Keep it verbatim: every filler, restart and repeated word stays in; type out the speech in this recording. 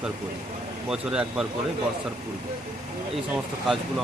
করি বছরে একবার করে বর্ষার পূর্বে এই সমস্ত কাজগুলো।